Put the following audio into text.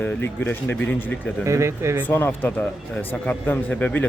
Lig güreşinde birincilikle döndüm. Evet. Son haftada sakatlığım sebebiyle